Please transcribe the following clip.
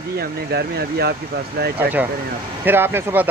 जी, हमने घर में अभी आपके पास लाए, चेक करें आप। फिर आपने सुबह।